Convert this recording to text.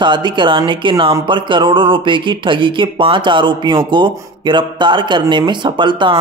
शादी कराने के नाम पर करोड़ों रुपए की ठगी के 5 आरोपियों को गिरफ्तार करने में सफलता।